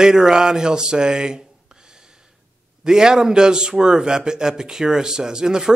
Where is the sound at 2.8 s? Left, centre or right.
Centre.